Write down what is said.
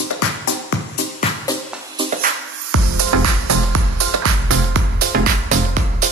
(no speech)